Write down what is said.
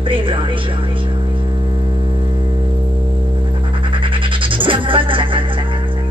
Premraj. Sampath.